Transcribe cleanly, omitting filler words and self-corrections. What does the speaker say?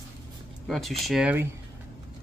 Not too shabby.